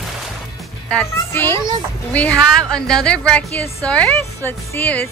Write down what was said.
That sings. We have another Brachiosaurus. Let's see if it